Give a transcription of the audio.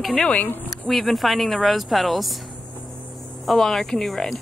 Canoeing, we've been finding the rose petals along our canoe ride.